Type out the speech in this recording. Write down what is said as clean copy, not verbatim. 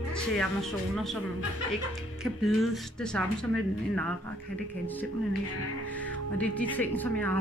Til amazoner, som ikke kan bide det samme som en ara kan. Det kan de simpelthen ikke. Og det er de ting, som jeg har.